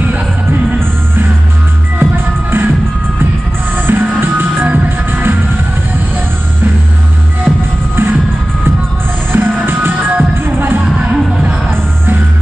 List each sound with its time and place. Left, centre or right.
0.1 s music: right
3.7 s music: right
7.9 s music: right
9.3 s music: right
11.1 s music: centre